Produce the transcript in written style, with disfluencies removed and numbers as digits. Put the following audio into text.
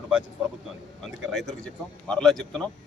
బాధ్యత ప్రభుత్వానికి. అందుకే రైతులకు చెప్పాం, మరలా చెప్తున్నాం.